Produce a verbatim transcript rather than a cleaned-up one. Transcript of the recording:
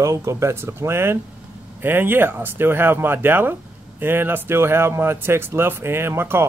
Go back to the plan. And yeah, I still have my data, and I still have my text left and my call.